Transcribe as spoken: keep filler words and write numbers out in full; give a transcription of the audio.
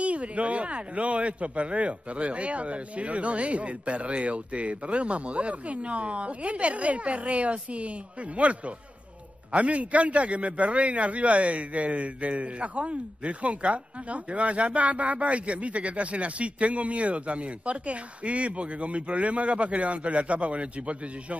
Libre, No, claro. no, esto, perreo. Perreo. Esto de, también. sí, Pero no es del perreo usted. El perreo es más moderno. ¿Cómo que no? Es ¿Usted perrea? El perreo, sí. Estoy muerto. A mí me encanta que me perreen arriba del... del, del ¿El cajón? Del jonca. No. Que van allá, pa, pa, pa, y que viste que te hacen así. Tengo miedo también. ¿Por qué? Y porque con mi problema capaz que levanto la tapa con el chipote chillón.